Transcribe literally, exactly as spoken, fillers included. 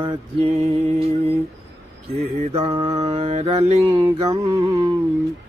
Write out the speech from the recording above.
मध्ये केदारलिङ्गम्।